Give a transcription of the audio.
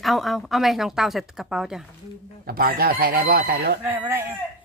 เอาไหมน้องเต้าใส่กระเป๋าจ้ะ กระเป๋าเจ้าใส่ได้บ่ใส่รถ บ่ได้บ่ได้อะ